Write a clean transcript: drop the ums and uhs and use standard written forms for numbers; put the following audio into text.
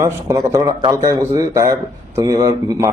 কোনো কথা বলে না। কালকে আমি বলছি, তাই তুমি এবার।